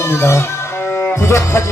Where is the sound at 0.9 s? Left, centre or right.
Left.